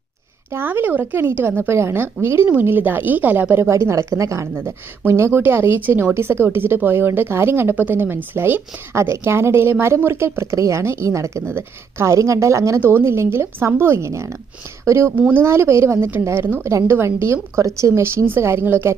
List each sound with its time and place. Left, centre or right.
0.5 s a woman's voice: right